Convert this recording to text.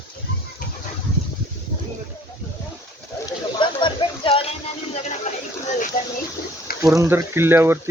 Purandar किल्ल्यावरती.